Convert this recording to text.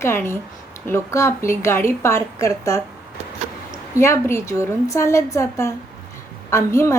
ठिकाणी लोक आपली गाडी पार्क करतात. या ब्रिज वरून चालत जातात. आम्ही.